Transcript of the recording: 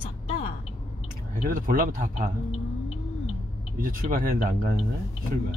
작다. 아, 그래도 보려면 다 봐. 이제 출발했는데 안 가는 출발.